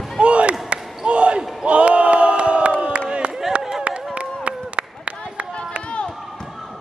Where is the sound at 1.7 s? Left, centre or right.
Right.